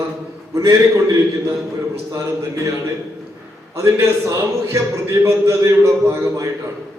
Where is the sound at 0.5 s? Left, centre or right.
Right.